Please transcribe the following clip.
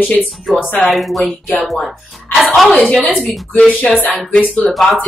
Your salary when you get one. As always, you're going to be gracious and graceful about